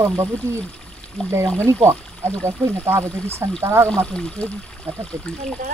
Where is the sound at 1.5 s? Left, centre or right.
Right.